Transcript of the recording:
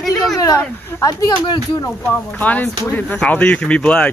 I think I'm going to do an Obama. Con and Putin. I don't think you can be black.